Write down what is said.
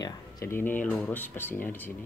Ya, jadi ini lurus besinya di sini.